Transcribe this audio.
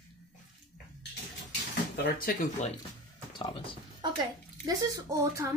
But our chicken plate, Thomas. Okay, this is all Thomas.